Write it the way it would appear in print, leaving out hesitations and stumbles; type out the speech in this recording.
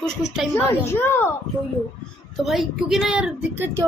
कुछ कुछ टाइम बाद। यो। तो भाई क्योंकि ना यार दिक्कत क्या।